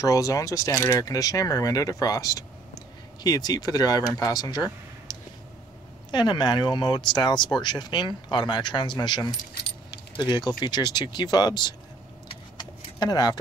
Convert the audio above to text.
Control zones with standard air conditioning and rear window defrost. Heated seat for the driver and passenger. And a manual mode style sport shifting automatic transmission. The vehicle features two key fobs and an after.